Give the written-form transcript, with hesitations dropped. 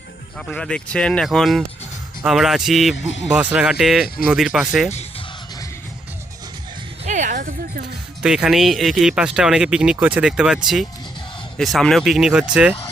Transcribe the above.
আপনারা দেখছেন এখন আমরা আছি বসরাঘাটে নদীর পাশে। তো এখানেই এই পাশটা অনেকে পিকনিক করছে দেখতে পাচ্ছি, এই সামনেও পিকনিক হচ্ছে।